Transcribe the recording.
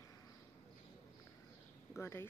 Agora aí.